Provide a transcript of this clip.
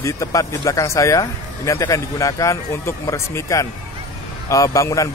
Di tepat di belakang saya, ini nanti akan digunakan untuk meresmikan bangunan.